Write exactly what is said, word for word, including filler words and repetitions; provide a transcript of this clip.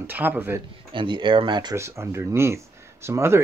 Top of it and the air mattress underneath. Some other